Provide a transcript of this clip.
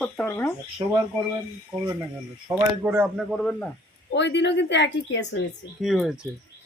করতে পারবো না। 100 বার করবেন, করবেন না কেন? সবাই করে, আপনি করবেন না? ওই দিনও কিন্তু একই কেস হয়েছে। কি হয়েছে?